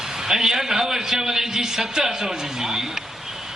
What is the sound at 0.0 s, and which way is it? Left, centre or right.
A man's voice, centre.